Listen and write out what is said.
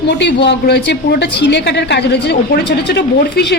Motive work রয়েছে, পুরোটা ছিলে কাটার কাজ রয়েছে, ওপরে ছোট ছোট বোরফিশের।